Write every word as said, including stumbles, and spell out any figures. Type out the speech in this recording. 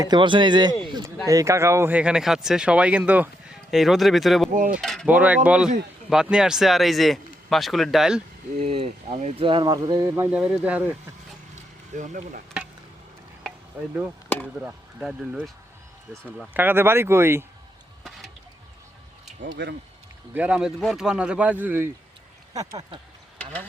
দেখতে পাচ্ছেন এই যে এই কাকাও এখানে খাচ্ছে। সবাই কিন্তু এই রোদের ভিতরে বড় এক বল ভাত নিয়ে আসছে, আর এই যে মাসকলের ডাল। এ আমি তো আর মারতে মাইনা বেরিয়ে দেখারে এই লো এই যে তোরা ডাল লইস বিসমিল্লাহ। কাকাদের বাড়ি কই? গ্রামে তো বর্তমান আছে বাড়ি।